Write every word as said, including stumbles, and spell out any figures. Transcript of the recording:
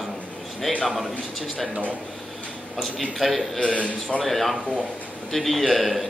Nogle signallamper, der viser tilstanden over. Og så gik øh, Niels Foldager og jeg ombord. Og det vi øh,